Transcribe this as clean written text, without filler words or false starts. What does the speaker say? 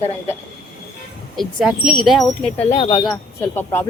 ಥರ ಇದೆ. ಎಕ್ಸಾಕ್ಟ್ಲಿ ಇದೇ ಔಟ್ಲೆಟಲ್ಲೇ ಅವಾಗ ಸ್ವಲ್ಪ ಪ್ರಾಬ್ಲಮ್.